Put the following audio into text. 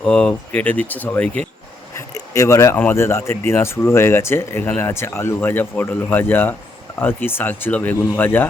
ও কেটে দিচ্ছে সবাইকে। এবারে আমাদের রাতের ডিনার শুরু হয়ে গেছে। এখানে আছে আলু ভাজা, পটল ভাজা, আর কি শাক ছিল, বেগুন ভাজা।